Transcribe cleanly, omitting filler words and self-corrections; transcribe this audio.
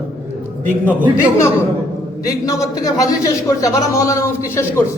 দিগনগর। দিগনগর থেকে ফাজিল শেষ করছে, আবার মৌলানা মুফতি শেষ করছে।